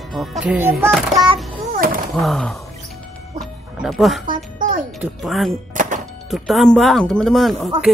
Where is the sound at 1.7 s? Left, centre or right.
Right.